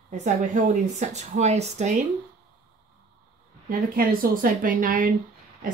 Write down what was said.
As they were held in such high esteem. Nauticat has also been known as